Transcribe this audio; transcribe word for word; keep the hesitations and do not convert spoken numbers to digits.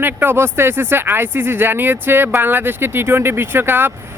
একটা অবস্থা এসেছে, আইসিসি জানিয়েছে বাংলাদেশকে টি টোয়েন্টি বিশ্বকাপ।